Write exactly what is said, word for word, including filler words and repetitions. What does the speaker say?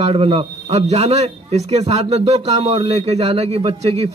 Card बनाओ। अब जाना है, इसके साथ में दो काम और लेके जाना कि बच्चे की।